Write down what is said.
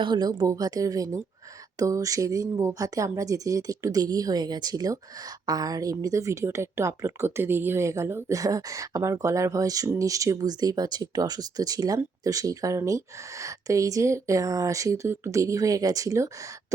হলো বৌভাতের ভেন্যু। তো সেদিন বৌভাতে আমরা যেতে যেতে একটু দেরি হয়ে গেছিলো, আর এমনিতেও ভিডিওটা একটু আপলোড করতে দেরি হয়ে গেল। আমার গলার ভয়েস নিশ্চয়ই বুঝতেই পারছো, একটু অসুস্থ ছিলাম, তো সেই কারণেই। তো এই যে সেহেতু একটু দেরি হয়ে গেছিলো।